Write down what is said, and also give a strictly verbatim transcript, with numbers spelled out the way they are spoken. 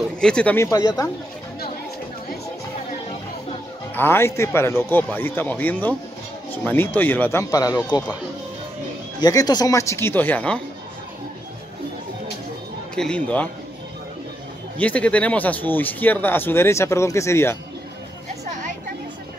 ¿Este también para Yatán? No, ese no, ese es para la copa. Ah, este es para Locopa. Ahí estamos viendo su manito y el batán para Locopa. Y aquí estos son más chiquitos ya, ¿no? Qué lindo, ¿ah? Y este que tenemos a su izquierda, a su derecha, perdón, ¿qué sería? Esa, ahí también.